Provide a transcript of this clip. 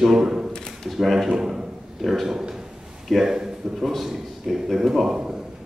Children, his grandchildren, their children, get the proceeds. They live off of it.